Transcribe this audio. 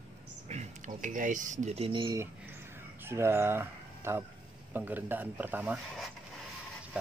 Oke guys, jadi ini sudah tahap penggerindaan pertama.